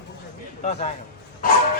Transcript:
ต่อสาย